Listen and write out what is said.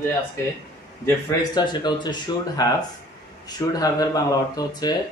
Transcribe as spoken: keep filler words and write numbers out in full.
যে আজকে যে ফ্রেজটা সেটা হচ্ছে should have. Should have এর বাংলা অর্থ হচ্ছে।